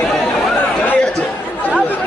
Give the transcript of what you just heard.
சொல்லியாச்சு.